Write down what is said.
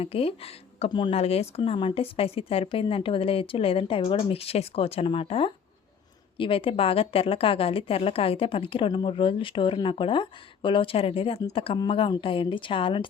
మనకి ఒక 3-4 వేసుకున్నామంటే స్పైసీ సరిపోయిందంటే వదిలేయచ్చు, లేదంటే అవి కూడా మిక్స్ చేసుకోవచ్చు అనమాట. ఇవైతే బాగా తెరల కాగాలి. తెరల కాగితే మనకి 2-3 రోజులు స్టోర్ ఉన్నా కూడా ఉలవచారు అనేది అంత కమ్మగా ఉంటాయండి. చాలా అంటే.